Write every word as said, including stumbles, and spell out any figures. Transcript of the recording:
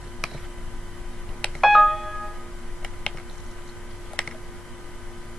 (no speech)